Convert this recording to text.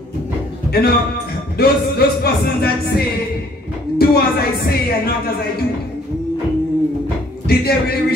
You know, those persons that say, do as I say and not as I do. Did they really